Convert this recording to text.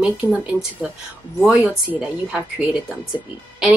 Making them into the royalty that you have created them to be. And